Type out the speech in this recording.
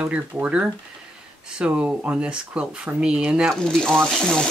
Outer border. So on this quilt for me, and that will be optional.